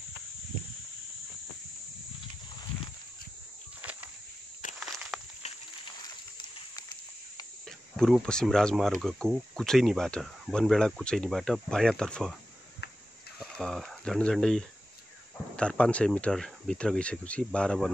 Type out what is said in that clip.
पूर्व पश्चिम राजमार्गको कुचैनीबाट, बनबेडा कुचैनीबाट बायाँतर्फ झन्डै झन्डै 400-500 मिटर भित्र गइसकेपछि 12 वन।